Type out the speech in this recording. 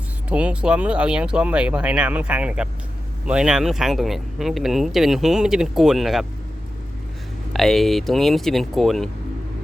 ถุงสวมหรือเอาหยังสวมไว้บ่ให้น้ำมันขังนะครับ บ่ให้น้ำมันขังตรงนี้มันจะเป็นหูมันจะเป็นโกนนะครับ ไอ้ตรงนี้มันจะเป็นโกน